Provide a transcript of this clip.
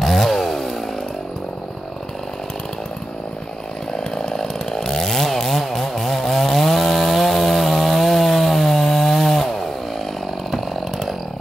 (no speech)